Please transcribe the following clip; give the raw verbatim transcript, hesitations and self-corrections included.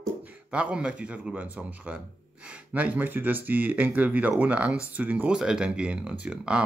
Warum möchte ich darüber einen Song schreiben? Na, ich möchte, dass die Enkel wieder ohne Angst zu den Großeltern gehen und sie umarmen.